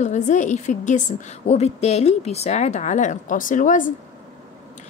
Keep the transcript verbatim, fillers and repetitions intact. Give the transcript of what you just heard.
الغذائي في الجسم، وبالتالي بيساعد على إنقاص الوزن.